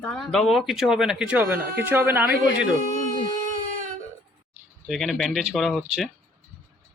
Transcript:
দাও বাবা, কিছু হবে না, কিছু হবে না, কিছু হবে না, আমি বলছি তো। তো এখানে ব্যান্ডেজ করা হচ্ছে।